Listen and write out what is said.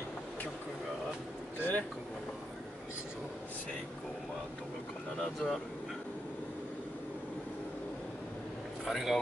局があって、セイコーマートが必ずある。あれが。